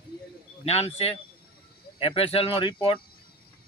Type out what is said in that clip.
જ્ઞાન છે. એફએસએલનો રિપોર્ટ.